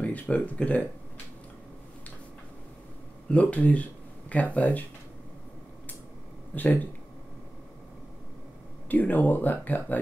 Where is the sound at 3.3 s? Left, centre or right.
Centre.